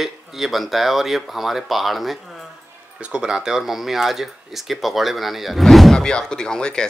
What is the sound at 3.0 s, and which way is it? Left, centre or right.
Speech, centre.